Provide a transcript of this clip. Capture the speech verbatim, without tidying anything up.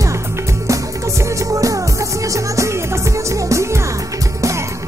Calcinha de morango, calcinha geladinha, calcinha de redinha. É.